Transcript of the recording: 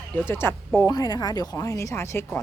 เดี๋ยวจะจัดโปรให้นะคะ เดี๋ยวขอให้นิชาเช็คก่อน